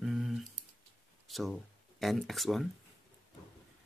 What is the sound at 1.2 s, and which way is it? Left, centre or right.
Speech, centre.